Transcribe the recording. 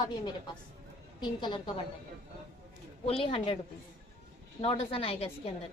अभी है मेरे पास 3 कलर का बंडल है, only 100 rupees, 9 dozen आएगा इसके अंदर।